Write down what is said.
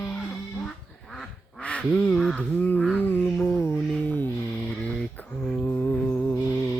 শুধু মনে রেখো।